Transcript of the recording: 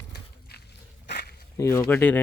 ఈ 1.